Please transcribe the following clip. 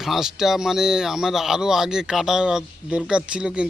ঘাসটা মানে আমার আরও আগে কাটা দরকার ছিল, কিন্তু।